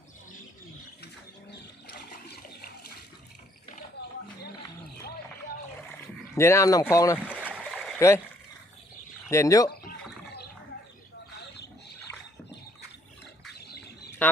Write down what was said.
เย็นอาบน้ำคลองนะ เฮ้ย เย็นอยู่